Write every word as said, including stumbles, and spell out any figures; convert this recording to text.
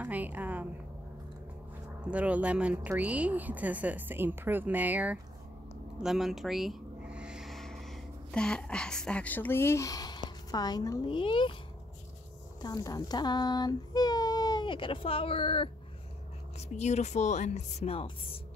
My um, little lemon tree. This is improved Meyer lemon tree that has actually finally done, done, done. Yay! I got a flower. It's beautiful and it smells.